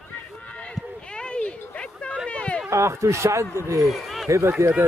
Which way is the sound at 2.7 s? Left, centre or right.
Right.